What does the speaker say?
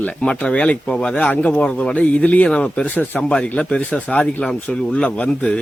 மற்ற வேலைக்கு போகாத, அங்கே போகிறத விட இதுலேயே நம்ம பெருசாக சம்பாதிக்கலாம், பெருசாக சாதிக்கலாம்னு சொல்லி உள்ளே வந்து.